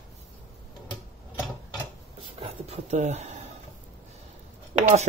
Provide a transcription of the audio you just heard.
Forgot to put the washer.